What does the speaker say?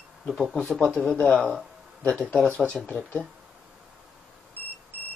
După cum se poate vedea, detectarea se face în trepte.